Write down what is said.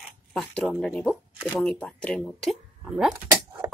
পাত্র আমরা নেব এবং এই পাত্রের মধ্যে আমরা।